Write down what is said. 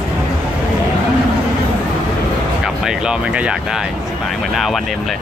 กลับมาอีกรอบมันก็อยากได้หมายเหมือน R1M เลย